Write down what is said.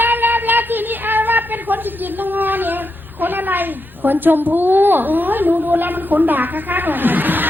แล้วทีนี้เอาว่าเป็นขนจิกๆงอๆเนี่ยขนอะไร ขนชมพู่ โอ้ยหนูดูแล้วมันขนดากคักๆเลย